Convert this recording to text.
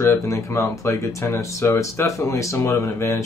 Trip and then come out and play good tennis. So it's definitely somewhat of an advantage.